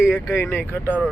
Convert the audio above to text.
એ કઈ નહીં ખટારો.